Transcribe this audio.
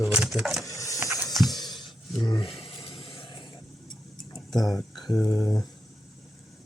Давайте. Так.